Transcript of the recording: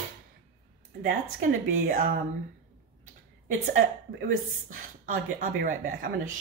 That's going to be, I'll be right back. I'm going to